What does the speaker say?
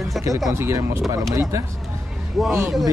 Que le consiguiéramos palomeritas. Y